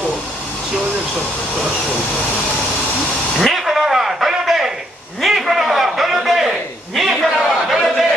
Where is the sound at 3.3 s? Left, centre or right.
Centre.